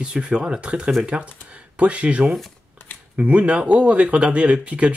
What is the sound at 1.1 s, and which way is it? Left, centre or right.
Speech, right.